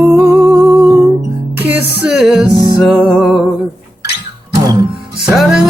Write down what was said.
키스했어. 사랑.